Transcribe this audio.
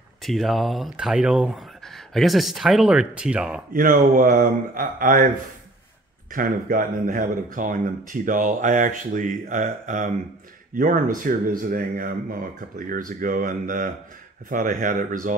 Tidal, Tidal. I guess it's Tidal or Tidal. You know, I've kind of gotten in the habit of calling them Tidal. I actually, Jorn was here visiting a couple of years ago, and I thought I had it resolved.